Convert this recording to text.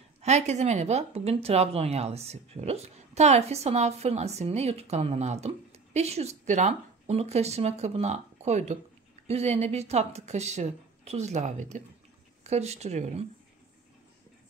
Herkese merhaba. Bugün Trabzon yağlısı yapıyoruz. Tarifi Sanal Fırın isimli YouTube kanalından aldım. 500 gram unu karıştırma kabına koyduk. Üzerine bir tatlı kaşığı tuz ilave edip karıştırıyorum.